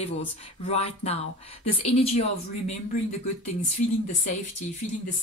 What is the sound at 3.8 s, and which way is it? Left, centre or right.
Speech, left.